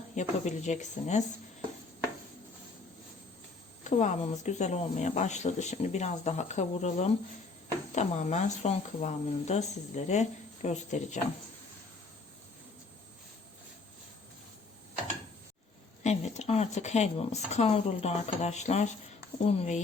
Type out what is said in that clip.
Yapabileceksiniz. Kıvamımız güzel olmaya başladı. Şimdi biraz daha kavuralım. Tamamen son kıvamını da sizlere göstereceğim. Evet, artık helvamız kavruldu arkadaşlar. Un ve